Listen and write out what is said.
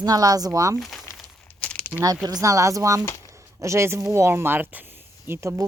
Znalazłam. Najpierw znalazłam, że jest w Walmart. I to był